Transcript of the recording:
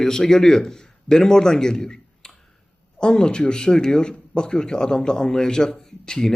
Geliyorsa geliyor. Benim oradan geliyor. Anlatıyor, söylüyor. Bakıyor ki adam da anlayacak tine.